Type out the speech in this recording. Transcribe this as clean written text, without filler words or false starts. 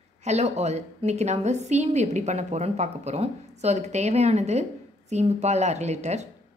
Hello all, இன்றைக்கி நம்ம சீம்பு எப்படி பண்ண போகிறோம்னு பார்க்க போகிறோம். ஸோ அதுக்கு தேவையானது சீம்பு பால் 1/2 லிட்டர்.